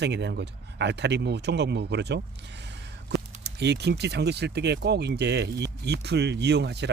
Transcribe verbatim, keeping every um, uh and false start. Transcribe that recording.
되는 거죠. 알타리무, 총각무 그러죠. 이 김치 담그실 때에 꼭 이제 이 잎을 이용하시라.